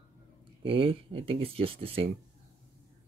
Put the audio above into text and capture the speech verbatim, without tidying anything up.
Okay, I think it's just the same.